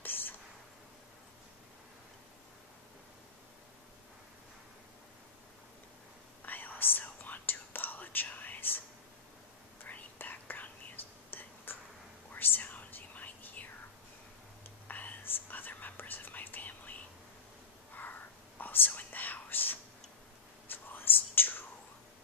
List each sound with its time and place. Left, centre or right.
0.0 s a sound: left
6.4 s whispering: left
9.8 s whispering: left
14.9 s whispering: left
17.9 s whispering: left